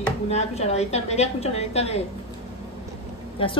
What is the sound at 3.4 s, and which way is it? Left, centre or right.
Speech, centre.